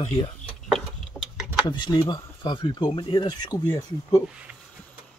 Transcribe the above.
Her. Så vi slipper for at fylde på, men ellers skulle vi have fyldt på.